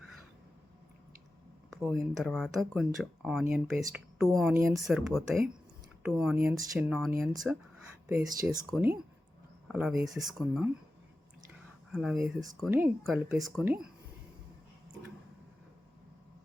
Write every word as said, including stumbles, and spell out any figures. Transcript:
పోయిన తర్వాత కొంచెం onion paste, two onions సరిపోతాయి. టూ ఆనియన్స్, చిన్న ఆనియన్స్ పేస్ట్ చేసుకొని అలా వేసేసుకుందాం. అలా వేసేసుకొని కలిపేసుకొని.